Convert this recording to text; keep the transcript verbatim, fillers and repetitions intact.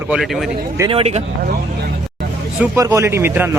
क्वालिटीमध्ये देणेवाडी का? Super quality मित्रांनो.